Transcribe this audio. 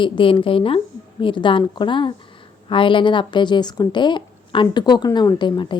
దేనికైనా మీరు దానికి కూడా ఆయిల్ అనేది అప్లై చేసుకుంటే అంటుకోకుండా ఉంటాయి అన్నమాట.